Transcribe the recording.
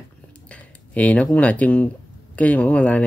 Thì nó cũng là chân cái mẫu line.